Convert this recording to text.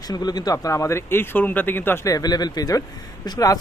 গুলো কিন্তু আপনারা আমাদের এই শোরুমটাতে কিন্তু আসলে অ্যাভেলেবেল পেয়ে যাবেন। বিশেষ করে।